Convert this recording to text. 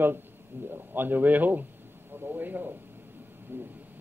On your way home. On the way home.